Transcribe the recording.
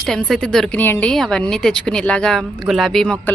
Stems అయితే దొరికినాయండి. అవన్నీ తెచ్చుకుని ఇలాగా గులాబీ మొక్కలు.